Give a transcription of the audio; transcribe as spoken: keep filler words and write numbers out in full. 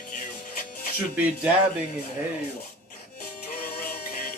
Should be dabbing in hail.